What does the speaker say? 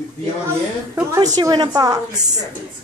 Who put you in a box?